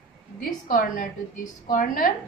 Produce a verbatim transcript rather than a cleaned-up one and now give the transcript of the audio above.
This corner to this corner.